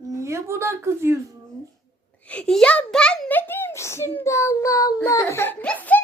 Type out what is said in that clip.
Niye buna kızıyorsunuz? Ya ben ne diyeyim şimdi, Allah Allah. Biz